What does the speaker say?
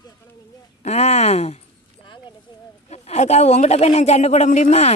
அதுக்காக உங்கள்கிட்ட போய் நான் சண்டை போட முடியுமா?